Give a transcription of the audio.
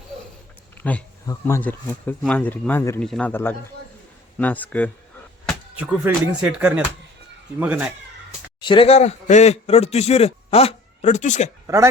नाही हो, मांजरी हो, मांजरी मांजरीच्या नादाला लागला नासक. चिकू फिल्डिंग सेट करण्यात मग नाही. शिरेकार, हे रडतोस रे? हा, रडतोस काय? रडाय.